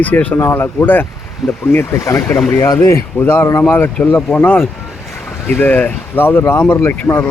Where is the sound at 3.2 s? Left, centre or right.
Left.